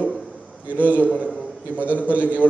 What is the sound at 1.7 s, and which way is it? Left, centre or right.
Speech, right.